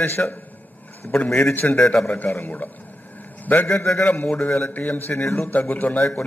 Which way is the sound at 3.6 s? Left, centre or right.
Centre.